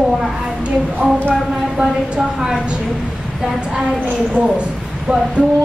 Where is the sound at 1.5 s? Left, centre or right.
Centre.